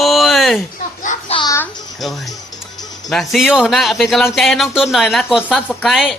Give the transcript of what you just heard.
ย ตกรอบสอง โอ้ยนะ see you นะ เป็นกำลังใจให้น้องตุ้นหน่อยนะ กด subscribe.